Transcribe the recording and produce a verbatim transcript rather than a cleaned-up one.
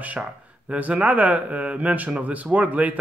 There's another uh, mention of this word later.